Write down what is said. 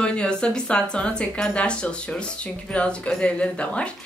Oynuyorsa bir saat sonra tekrar ders çalışıyoruz. Çünkü birazcık ödevleri de var.